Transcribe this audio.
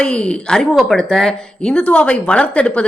அறிமுகப்படுத்த, இந்துத்துவாவை வளர்த்தெடுப்பதற்கு.